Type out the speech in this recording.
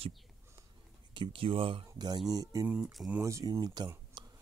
Équipe qui va gagner au moins une mi-temps.